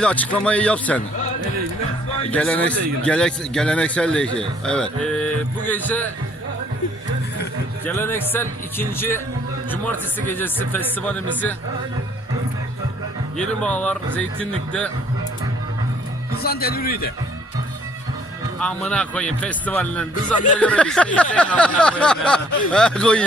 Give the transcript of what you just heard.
Açıklamayı yap sen. Neyle ilgili? Gelenekselle ilgili. Evet. Bu gece geleneksel ikinci cumartesi gecesi festivalimizi Yeni Bağlar Zeytinlik'te Kızan deliriydi. Amına koyayım festivalinin kızan ne göre işte amına koyayım ya. Koy.